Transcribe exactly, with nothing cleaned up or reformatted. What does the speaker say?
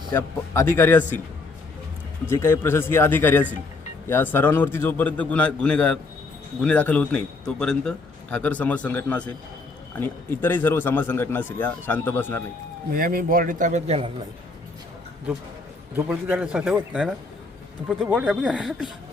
त्या प- अधिकारी असतील, जे काही प्रशासकीय अधिकारी असतील, या सर्वांवरती जोपर्यंत गुन्हा गुन्हेगार गुन्हे दाखल होत नाही तोपर्यंत ठाकर समाज संघटना असेल आणि इतरही सर्व समाज संघटना असेल, या शांत बसणार नाही. म्हणजे आम्ही बॉडी ताब्यात घेणार नाही. जो जोपर्यंत त्याला सजा होत नाही ना तोपर्यंत बॉडी आम्ही घेणार नाही.